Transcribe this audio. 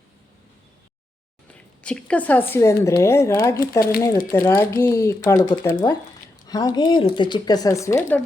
ಚಿಕ್ಕ ಸಾಸಿವೆ ಅಂದರೆ ರಾಗಿ ಥರನೇ ಇರುತ್ತೆ, ರಾಗಿ ಕಾಳು ಗೊತ್ತಲ್ವ, ಹಾಗೇ ಇರುತ್ತೆ ಚಿಕ್ಕ ಸಾಸಿವೆ. ದೊಡ್ಡ.